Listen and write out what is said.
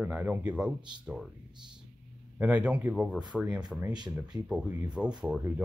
And I don't give out stories. And I don't give over free information to people who you vote for who